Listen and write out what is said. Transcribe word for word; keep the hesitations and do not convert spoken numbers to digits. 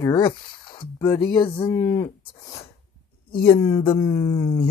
Earth, but he isn't in the